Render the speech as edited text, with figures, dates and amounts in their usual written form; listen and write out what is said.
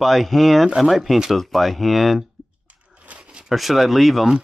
by hand. I might paint those by hand. Or should I leave them?